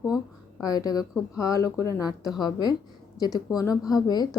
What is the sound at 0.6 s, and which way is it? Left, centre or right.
Speech, centre.